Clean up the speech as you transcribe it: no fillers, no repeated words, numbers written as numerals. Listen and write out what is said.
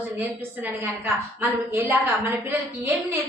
నేర్పిస్తున్నాడు కనుక మనం ఎలాగా మన పిల్లలకి ఏమి.